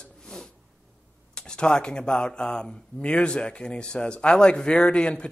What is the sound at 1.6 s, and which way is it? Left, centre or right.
Speech, centre.